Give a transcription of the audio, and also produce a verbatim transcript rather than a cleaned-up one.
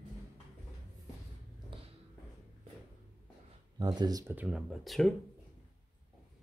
Now this is bedroom number two.